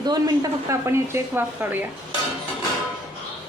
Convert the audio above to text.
2 मिनटं फक्त आपण ह्याची एक वाफ काढूया.